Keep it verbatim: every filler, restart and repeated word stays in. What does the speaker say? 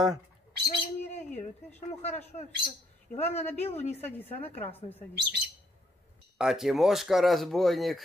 Даже не реагирует. Видишь, ему хорошо и все. И главное, на белую не садиться, а на красную садиться. А Тимошка разбойник.